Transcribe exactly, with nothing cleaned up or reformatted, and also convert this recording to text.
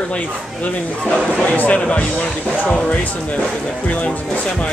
Certainly living up to what you said about you wanted to control the race in the, in the prelims and the semi.